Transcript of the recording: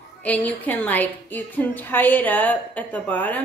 And you can tie it up at the bottom.